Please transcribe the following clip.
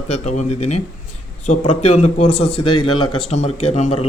ತೊಗೊಂಡಿದ್ದೀನಿ. ಸೊ ಪ್ರತಿಯೊಂದು ಕೋರ್ಸಸ್ ಇದೆ. ಇಲ್ಲೆಲ್ಲ customer care number.